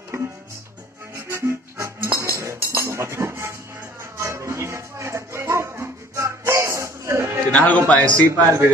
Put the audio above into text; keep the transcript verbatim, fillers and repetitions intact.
¿Tienes algo para decir para el video?